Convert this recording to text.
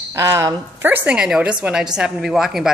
First thing I noticed when I just happened to be walking by